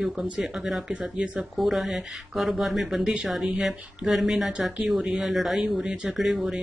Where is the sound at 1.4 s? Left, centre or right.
Centre.